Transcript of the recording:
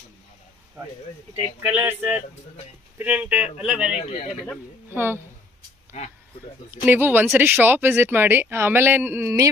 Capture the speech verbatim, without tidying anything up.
ಈ type colours, print ಎಲ್ಲ variety ಇದೆ ಮೇಡಮ್. ಹಾಂ, ನೀವು ಒಂದ್ಸರಿ ಶಾಪ್ ವಿಸಿಟ್ ಮಾಡಿ, ಆಮೇಲೆ ನೀವು.